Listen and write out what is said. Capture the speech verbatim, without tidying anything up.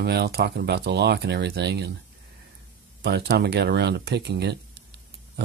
Mail talking about the lock and everything, and by the time I got around to picking it,